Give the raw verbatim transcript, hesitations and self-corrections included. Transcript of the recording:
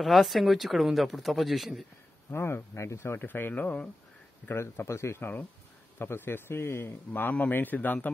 రహస్యంగా వచ్చి ఇక్కడ ఉంది అప్పుడు తపస్సు చేసింది. నైన్టీన్ సెవెంటీ ఫైవ్లో ఇక్కడ తపస్సు చేసినారు. తపస్సు చేసి మా అమ్మ మెయిన్ సిద్ధాంతం.